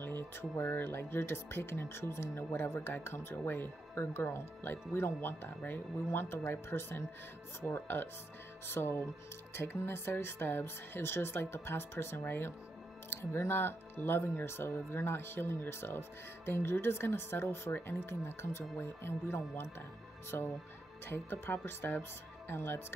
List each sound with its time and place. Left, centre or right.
0.0 s speech: left